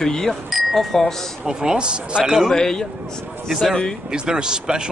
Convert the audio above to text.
Accueillir en France. En France? À Salut. Cormeilles. Salut. Is there a special